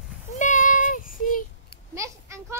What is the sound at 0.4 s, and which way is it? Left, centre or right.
Child singing, left.